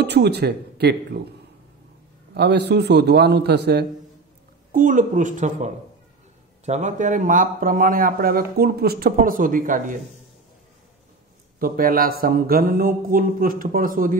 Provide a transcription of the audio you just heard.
ઓછું છે કેટલું? હવે શું શોધવાનું થશે? કુલ પૃષ્ઠફળ. ચાલો, ત્યારે માપ પ્રમાણે આપણે હવે કુલ પૃષ્ઠફળ શોધી કાઢીએ. તો પહેલા સમઘનનું કુલ પૃષ્ઠફળ શોધી.